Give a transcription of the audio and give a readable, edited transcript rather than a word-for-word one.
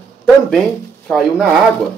também caiu na água.